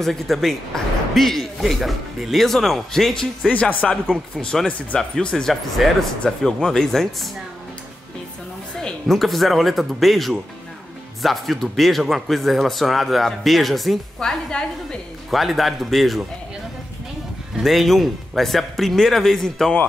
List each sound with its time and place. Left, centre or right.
0.0 s a man's voice: centre
3.4 s speech: centre
5.5 s a man's voice: centre
8.7 s a man's voice: centre
15.3 s a man's voice: centre
17.6 s a man's voice: centre